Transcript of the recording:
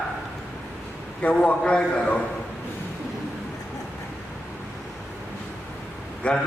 કે હું અકળાઈ ગયો. ઘરના.